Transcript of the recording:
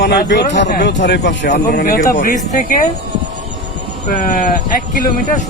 মানে বেউথার পাশে, এবং বেউথা ব্রিজ থেকে 1 কিলোমিটার।